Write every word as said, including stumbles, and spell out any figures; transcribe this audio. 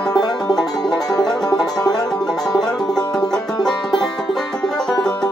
(no speech)